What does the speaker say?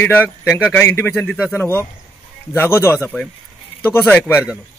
तांकां कांय इंटिमेशन दिता आसतना हो जागो जो आसा पळय तो कसो एक्वायर जालो.